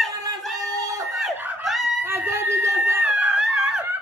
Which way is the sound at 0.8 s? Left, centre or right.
Centre.